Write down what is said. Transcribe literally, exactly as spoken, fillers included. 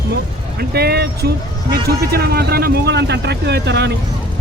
అంటే చూ మీరు చూపించిన మాత్రాన మొగలు అంత అట్రాక్టివ్ అవుతారా అని.